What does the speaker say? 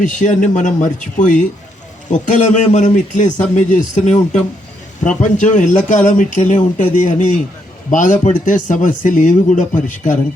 విషయాన్ని మనం మర్చిపోయి ఒక్కలమే మనం ఇట్లే సమ్మె చేస్తూనే ఉంటాం, ప్రపంచం ఎల్లకాలం ఇట్లనే ఉంటుంది అని బాధపడితే సమస్యలు ఏవి కూడా పరిష్కారం.